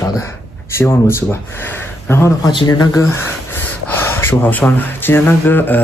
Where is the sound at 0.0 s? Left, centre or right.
Centre.